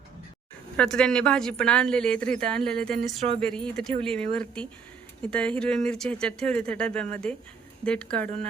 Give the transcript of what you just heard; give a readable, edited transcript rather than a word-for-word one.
तर आता त्यांनी भाजी पण आणलेली आहे. तर इथं आणलेले त्यांनी स्ट्रॉबेरी इथं ठेवली आहे मी वरती. इथं हिरव्या मिरची ह्याच्यात ठेवली त्या डब्यामध्ये देठ काढून.